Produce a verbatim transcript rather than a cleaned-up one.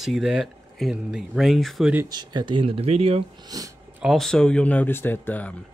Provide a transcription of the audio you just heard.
See that in the range footage at the end of the video. Also, you'll notice that um,